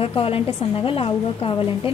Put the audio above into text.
కావాలంటే సన్నగా, లావుగా కావాలంటే.